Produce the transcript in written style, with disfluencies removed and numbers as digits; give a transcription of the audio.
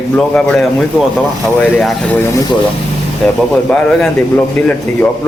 Blog આપણે મૂક્યો હતો સવારે 8 વાગે મૂક્યો હતો, તો બપોર 12 વાગ્યા ને બ્લોગ ડિલીટ થઈ ગયો.